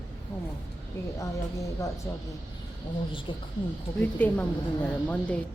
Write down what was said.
어머, 이게, 아, 여기가 저기, 어머, 이렇게 큰 고개들이 Weekday만 문을 열어. Monday.